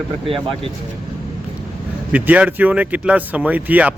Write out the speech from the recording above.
પ્રક્રિયા બાકી છે. વિદ્યાર્થીઓને કેટલા સમયથી આપ